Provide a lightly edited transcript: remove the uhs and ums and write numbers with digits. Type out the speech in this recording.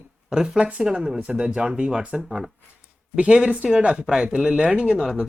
റിഫ്ലക്സുകൾ എന്ന് വിളിച്ചത് John B Watson ആണ്. ബിഹേവിയറിസ്റ്റുകളുടെ അഭിപ്രായത്തിൽ ലേണിംഗ് എന്ന് പറയുന്നത്